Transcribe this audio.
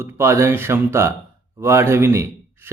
उत्पादन क्षमता वाढविणे.